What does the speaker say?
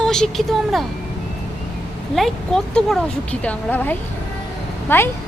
অশিক্ষিত আমরা, লাইক কত বড় অশিক্ষিত আমরা ভাই। ভাই।